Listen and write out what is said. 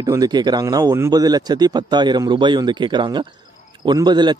வந்து கேட்குறாங்கன்னா 9,10,000 ரூபாய் வந்து கேட்குறாங்க. 9.